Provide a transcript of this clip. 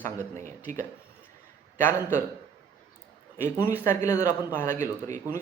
सांगत नाही आहे, ठीक आहे. त्यानंतर 19 तारखेला जर आपण पाहायला गेलो तर 19.